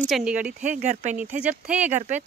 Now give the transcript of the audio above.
चंडीगढ़ ही थे, घर पे नहीं थे। जब थे ये घर पे।